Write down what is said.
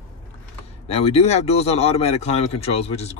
Now we do have dual zone automatic climate controls, which is